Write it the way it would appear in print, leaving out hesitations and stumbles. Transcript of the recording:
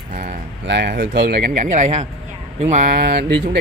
À, là thường thường là rảnh rảnh ở đây ha. Dạ. Nhưng mà đi xuống đây.